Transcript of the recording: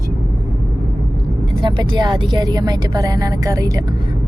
ഇതിനെപ്പറ്റി ആധികാരികമായിട്ട് പറയാൻ എനിക്കറിയില്ല.